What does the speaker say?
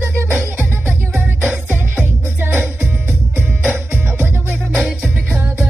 Look at me and I thought you were arrogant to say, hey, we're done. I went away from you to recover.